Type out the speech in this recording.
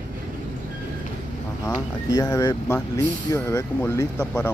Ajá, aquí ya se ve más limpio, se ve como lista para